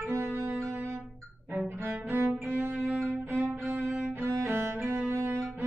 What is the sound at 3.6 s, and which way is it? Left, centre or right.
Music, right.